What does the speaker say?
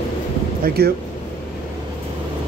Thank you.